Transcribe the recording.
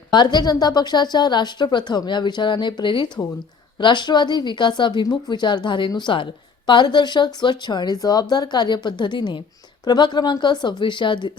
भारतीय जनता पक्षाच्या राष्ट्रप्रथम या विचाराने प्रेरित होऊन राष्ट्रवादी विकासाभिमुख विचारधारेनुसार पारदर्शक, स्वच्छ आणि जबाबदार कार्यपद्धतीने प्रभाग क्रमांक 26 या.